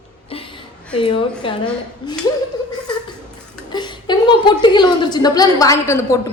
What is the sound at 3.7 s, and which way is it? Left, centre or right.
A woman's voice, centre.